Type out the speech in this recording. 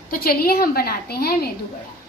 तो चलिए हम बनाते हैं मेदू वड़ा।